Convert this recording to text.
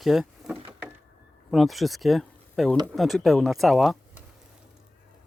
Ponad wszystkie, pełna, znaczy pełna, cała.